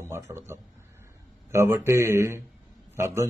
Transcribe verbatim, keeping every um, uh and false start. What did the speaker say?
మాట్లాడతారు. కాబట్టి అర్థం.